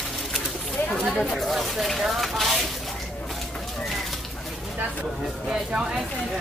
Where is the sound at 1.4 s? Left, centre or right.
Centre.